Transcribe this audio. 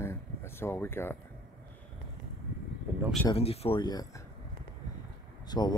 That's all we got. But no 74 yet. So.